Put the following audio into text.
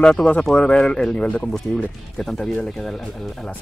Tú vas a poder ver el nivel de combustible, qué tanta vida le queda al